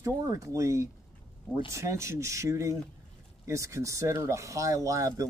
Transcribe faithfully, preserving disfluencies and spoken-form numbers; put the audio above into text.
Historically, retention shooting is considered a high liability.